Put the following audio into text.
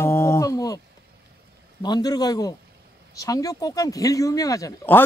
꽃감 뭐 만들어가지고 상조 꽃감 제일 유명하잖아요. 아,